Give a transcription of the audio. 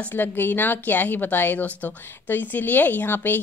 लग गई ना, क्या ही बताए दोस्तों। तो इसीलिए यहाँ पे।